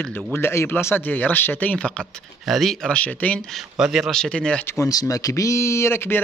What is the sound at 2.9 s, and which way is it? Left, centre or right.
Speech, left.